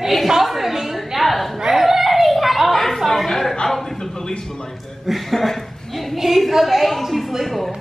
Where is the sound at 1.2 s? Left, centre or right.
Centre.